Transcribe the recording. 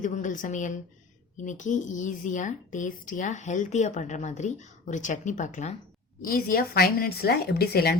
இது உங்கள் சமையல். இன்றைக்கி ஈஸியாக, டேஸ்டியாக, ஹெல்த்தியாக பண்ணுற மாதிரி ஒரு சட்னி பார்க்கலாம். ஈஸியாக 5 மினிட்ஸில் எப்படி செய்யலான்னு.